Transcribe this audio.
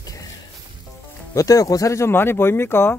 어때요? 고사리 좀 많이 보입니까?